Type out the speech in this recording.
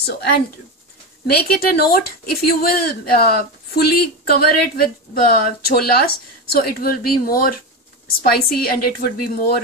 So, and make it a note, if you will fully cover it with cholas, so it will be more spicy and it would be more